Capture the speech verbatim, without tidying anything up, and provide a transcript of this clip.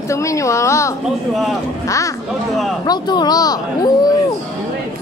Tụi mình nhỏ lo. À, lâu tu lo.